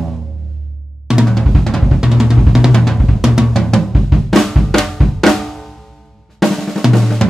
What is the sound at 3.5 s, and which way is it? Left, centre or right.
Drum, centre.